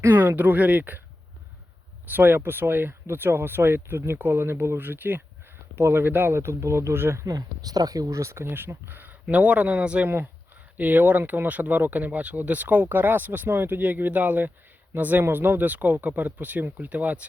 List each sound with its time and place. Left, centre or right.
0.0 s speech: right
2.0 s speech: right
7.3 s speech: right
8.2 s speech: right
8.9 s a sound: right
9.2 s speech: right